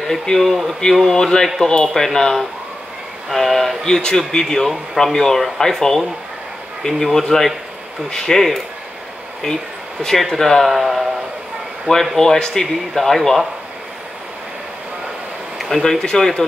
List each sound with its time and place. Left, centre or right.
0.0 s speech: centre
3.3 s speech: centre
3.8 s speech: centre
10.1 s speech: centre
10.7 s a man's voice: centre
12.2 s speech: centre
15.7 s speech: centre